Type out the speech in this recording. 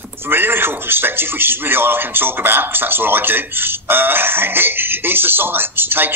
From a lyrical perspective, which is really all I can talk about, because that's all I do, it's a song that's taken.